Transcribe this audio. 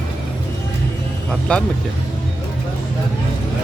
Patlar mı ki?